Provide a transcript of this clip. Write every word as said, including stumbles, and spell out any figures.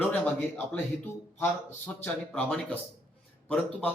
मिळवण्यामागे आपला हेतू फार स्वच्छ आणि प्रामाणिक असतो, परंतु.